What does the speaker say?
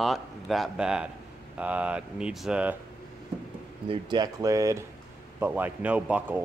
Not that bad. Needs a new Decklid, but like no buckle.